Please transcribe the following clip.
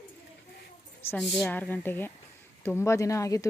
ಸಂಜೆ 6 ಗಂಟೆಗೆ. ತುಂಬ ದಿನ ಆಗಿತ್ತು.